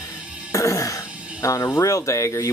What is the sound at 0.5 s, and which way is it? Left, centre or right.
Speech, left.